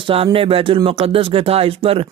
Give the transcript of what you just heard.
सामने बैतुल मुक़द्दस का था। इस पर।